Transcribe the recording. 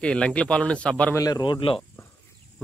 లంకెలపాలెం నుంచి సబ్బవరం వెళ్ళే రోడ్లో.